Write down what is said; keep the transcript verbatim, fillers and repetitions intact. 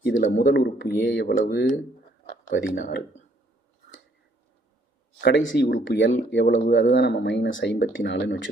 இதில் முதல் உறுப்பு ஏ எவ்வளவு? பதினாறு. கடைசி உறுப்பு எல் எவ்வளவு? அதுதான் நம்ம மைனஸ் ஐம்பத்தி நாலுன்னு வச்சு.